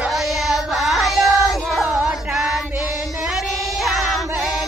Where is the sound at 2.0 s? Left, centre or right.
Centre.